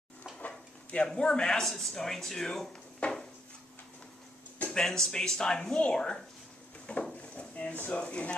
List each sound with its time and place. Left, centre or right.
0.5 s speech: centre
3.0 s a sound: left
4.7 s speech: centre
6.9 s drawer open or close: left
7.9 s speech: left